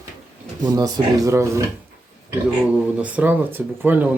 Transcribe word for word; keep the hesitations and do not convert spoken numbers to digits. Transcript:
Вона собі зразу під голову насрала. Це буквально.